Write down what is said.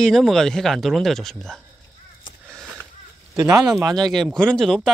넘어가지고 해가 안 들어오는 데가 좋습니다. 나는 만약에 그런 데도 없다.